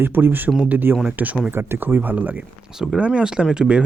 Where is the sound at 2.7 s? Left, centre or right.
Centre.